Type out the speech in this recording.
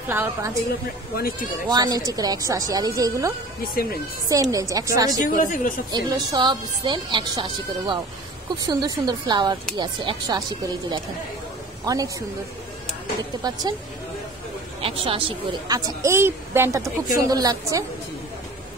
Flower পাঁচ। এগুলো আপনার 180 করে। 180 করে, 180। আর এই যে এগুলো? জি, same range. Same range, 180 করে। যেগুলো আছে এগুলো সব same। এগুলো সব সেম, 180 করে। ওয়াও, খুব সুন্দর সুন্দর ফ্লাওয়ার ই আছে, 180 করে। এই যে দেখেন, অনেক সুন্দর, দেখতে পাচ্ছেন, 180 করে। আচ্ছা, এই ব্যান্ডটা তো খুব সুন্দর লাগছে। জি।